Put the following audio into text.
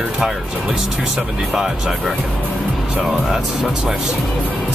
Tires, at least 275s, I reckon. So that's nice.